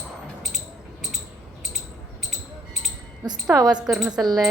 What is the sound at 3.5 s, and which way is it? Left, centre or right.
Speech, right.